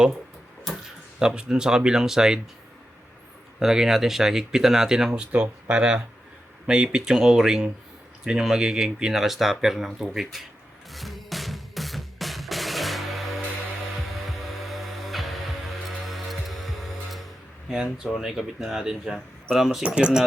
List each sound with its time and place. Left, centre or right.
0.7 s a sound: centre
1.2 s speech: centre
3.6 s speech: centre
10.9 s music: centre
17.9 s speech: centre
19.8 s speech: centre